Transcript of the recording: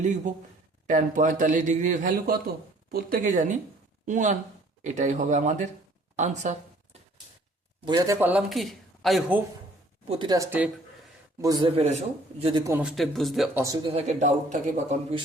লিখবো। ট্যান 45 ডিগ্রির ভ্যালু কত? প্রত্যেকে জানি, ওয়ান। এটাই হবে আমাদের আনসার। বোঝাতে পারলাম কি? I hope প্রতিটা স্টেপ বুঝতে পেরেছো। যদি কোনো স্টেপ বুঝতে অসুবিধা থাকে, ডাউট থাকে বা কনফিউশন।